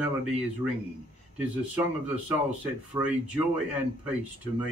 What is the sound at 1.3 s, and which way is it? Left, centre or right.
Speech, centre.